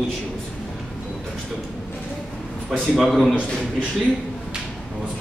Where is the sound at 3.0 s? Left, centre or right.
Centre.